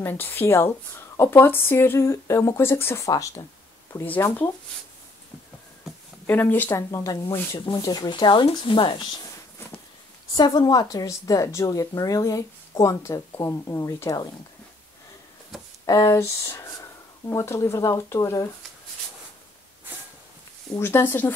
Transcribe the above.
Fiel, ou pode ser uma coisa que se afasta. Por exemplo, eu na minha estante não tenho muitas, muitas retellings, mas Seven Waters, da Juliet Marillier, conta como um retelling. Um outro livro da autora, Os Danças na